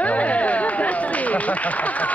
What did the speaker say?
Sexy.